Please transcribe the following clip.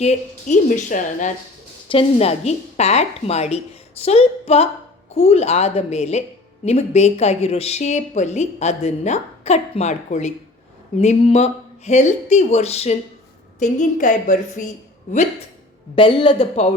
ಈ ಮಿಶ್ರಣನ ಚೆನ್ನಾಗಿ ಪ್ಯಾಟ್ ಮಾಡಿ ಸ್ವಲ್ಪ ಕೂಲ್ ಆದ ಮೇಲೆ ನಿಮಗೆ ಬೇಕಾಗಿರೋ ಶೇಪಲ್ಲಿ ಅದನ್ನು ಕಟ್ ಮಾಡ್ಕೊಳ್ಳಿ. ನಿಮ್ಮ ಹೆಲ್ತಿ ವರ್ಷನ್ ತೆಂಗಿನಕಾಯಿ ಬರ್ಫಿ ವಿತ್ ಬೆಲ್ಲದ ಪೌಡರ್.